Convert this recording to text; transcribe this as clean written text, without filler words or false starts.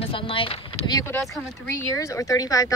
The sunlight. The vehicle does come with 3 years or 35,000.